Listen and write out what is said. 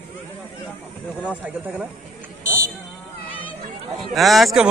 ওখানে আমার সাইকেল থাকে না। হ্যাঁ, আজকে।